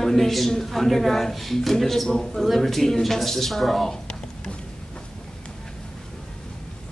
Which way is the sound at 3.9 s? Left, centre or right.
Centre.